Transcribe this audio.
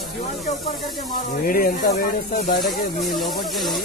వేడి ఎంత వేడి వస్తే బయటకి మీ లోపలికి వెళ్ళి.